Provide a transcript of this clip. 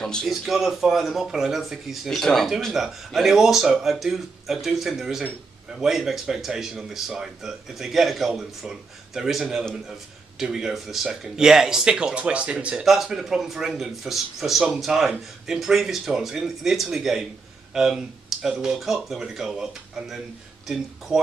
He's got to fire them up, and I don't think he's necessarily doing that. And he also, I do think there is a weight of expectation on this side that if they get a goal in front, there is an element of, do we go for the second? Yeah, it's stick or twist, isn't it? That's been a problem for England for some time. In previous tournaments, in the Italy game at the World Cup, they went a goal up and then didn't quite.